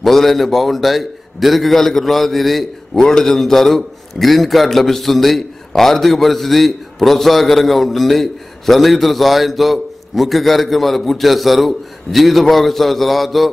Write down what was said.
మొదలైనవి బాగుంటాయి. దీర్ఘకాలిక రుణాలు తీరి ఊరట చెందుతారు. గ్రీన్ కార్డ్ లభిస్తుంది. ఆర్థిక పరిస్థితి ప్రోత్సాహకరంగా ఉంటుంది. సన్నిహితుల సహాయంతో ముఖ్య కార్యక్రమాలు పూర్తి చేస్తారు. జీవిత భాగస్వామి సలహాతో.